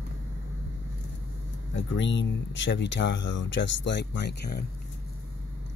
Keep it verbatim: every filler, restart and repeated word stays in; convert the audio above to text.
A green Chevy Tahoe, just like Mike had.